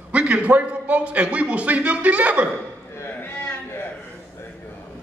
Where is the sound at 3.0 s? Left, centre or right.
Left.